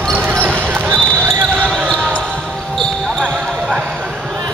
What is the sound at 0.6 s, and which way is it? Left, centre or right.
Basketball bounce, right.